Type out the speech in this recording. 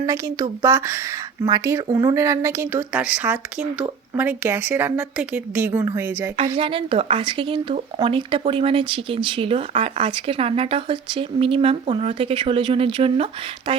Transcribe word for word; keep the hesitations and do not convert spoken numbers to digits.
রান্না কিন্তু বা মাটির উনুনে রান্না কিন্তু তার স্বাদ কিন্তু মানে গ্যাসে রান্নার থেকে দ্বিগুণ হয়ে যায়। আর জানেন তো, আজকে কিন্তু অনেকটা পরিমাণে চিকেন ছিল, আর আজকের রান্নাটা হচ্ছে মিনিমাম পনেরো থেকে ষোলো জনের জন্য, তাই।